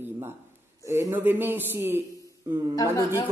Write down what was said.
Prima. 9 mesi, ma lo dico.